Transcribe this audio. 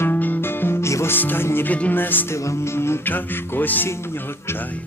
І востаннє піднести вам чашку осіннього чаю.